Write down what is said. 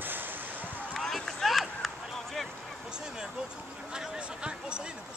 Πόσο είναι, coach? Πόσο είναι;